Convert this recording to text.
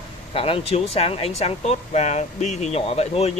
Khả năng chiếu sáng, ánh sáng tốt và bi thì nhỏ vậy thôi.